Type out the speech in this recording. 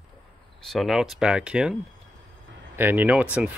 So now it's back in, and you know it's in